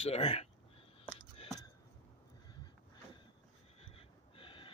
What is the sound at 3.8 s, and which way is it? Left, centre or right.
Snort, left.